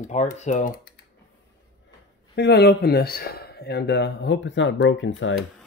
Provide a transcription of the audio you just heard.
Part, so I'm going to open this, and I hope it's not broke inside.